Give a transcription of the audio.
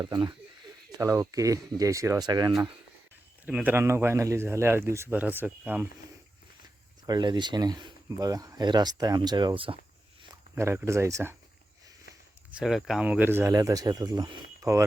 करताना. चला, ओके, जय श्रीराम सगळ्यांना. तर मित्रांनो, फायनली झाले आज दिवसभराचं काम. कडल्या दिशेने बघा, हे रस्ता आहे आमच्या गावचा घराकडे जायचा. सगळं काम वगैरे झालं आता शेतातलं फवार.